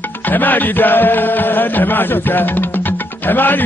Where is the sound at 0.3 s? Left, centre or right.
Left.